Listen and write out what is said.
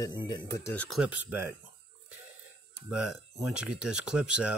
And didn't put those clips back. But once you get those clips out,